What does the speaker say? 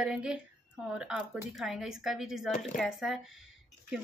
करेंगे और आपको दिखाएंगे इसका भी रिज़ल्ट कैसा है। क्यों।